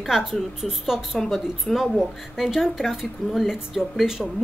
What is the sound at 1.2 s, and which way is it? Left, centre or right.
A woman's voice, centre.